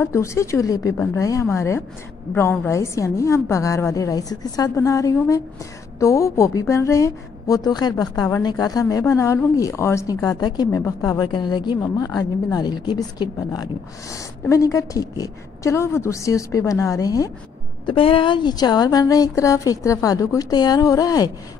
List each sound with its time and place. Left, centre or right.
0.0 s a woman's voice: centre